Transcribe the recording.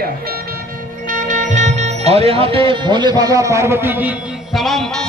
और यहाँ पे भोले बाबा पार्वती जी तमाम।